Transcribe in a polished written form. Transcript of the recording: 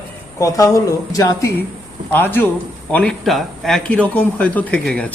কথা হলো, জাতি আজও অনেকটা একই রকম হয়তো থেকে গেছে।